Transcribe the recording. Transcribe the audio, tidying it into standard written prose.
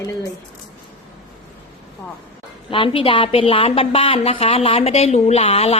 เลย ร้านพี่ดาเป็นร้านบ้านๆนะคะ ร้านไม่ได้หรูหรา